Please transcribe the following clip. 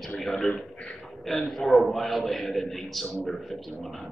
300, and for a while they had an 8-cylinder 5100.